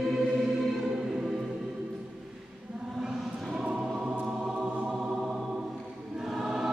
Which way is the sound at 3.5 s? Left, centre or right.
Right.